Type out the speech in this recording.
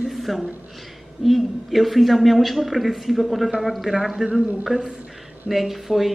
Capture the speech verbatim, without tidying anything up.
E eu fiz a minha última progressiva quando eu tava grávida do Lucas, né, que foi